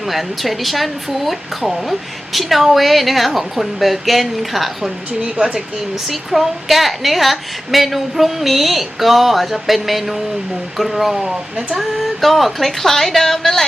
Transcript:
เหมือน tradition food ของที่นอร์เวย์นะคะ ของคนเบอร์เกนค่ะ คนที่นี่ก็จะกินซี่โครงแกะนะคะ เมนูพรุ่งนี้ก็จะเป็นเมนูหมูกรอบนะจ๊ะ ก็คล้ายๆเดิมนั่นแหละ